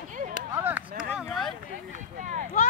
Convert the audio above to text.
Alex, come on, right?